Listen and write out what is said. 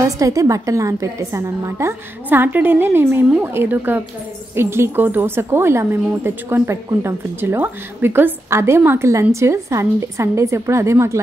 First అయితే బట్టలు నానపెట్టేశాను అనమాట. సాటర్డేనే మేము ఏదో ఒక ఇడ్లీకో దోశకో ఇలా మేము తెచ్చుకొని పెట్టుకుంటాం ఫ్రిడ్జ్లో, because అదే మాకు లంచ్. సండేస్ ఎప్పుడు అదే మాకు.